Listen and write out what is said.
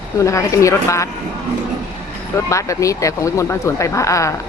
ดูนะคะก็จะมีรถบัส รถบัสแบบนี้แต่ของวิมลบ้านสวนไปบ้าน